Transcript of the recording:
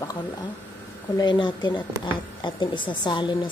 Kuluin natin at atin isasali na.